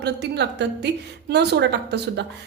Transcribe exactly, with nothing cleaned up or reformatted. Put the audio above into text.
अप्रतिम लागतात ती, न सोडा टाकता सुद्धा.